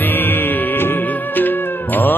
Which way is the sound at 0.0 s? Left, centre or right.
Left.